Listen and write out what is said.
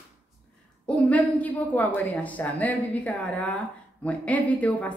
Ou menm ki poko abòne a chanèl Bibi Canada, mwen envite w pase.